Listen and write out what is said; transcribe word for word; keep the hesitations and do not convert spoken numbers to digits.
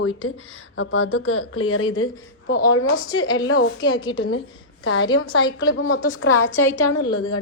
പോയിട്ട്. അപ്പോൾ അതൊക്കെ ക്ലിയർ ചെയ്ത് ഇപ്പോൾ ഓൾമോസ്റ്റ് എല്ലാം ഓക്കെ ആക്കിയിട്ടുണ്ട്. കാര്യം സൈക്കിൾ ഇപ്പോൾ മൊത്തം സ്ക്രാച്ച് ആയിട്ടാണ് ഉള്ളത്.